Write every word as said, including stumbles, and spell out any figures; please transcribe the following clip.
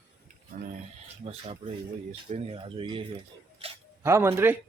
અને બસ આપણે યશભાઈની રાહ જોઈએ છે. હા મંત્રી.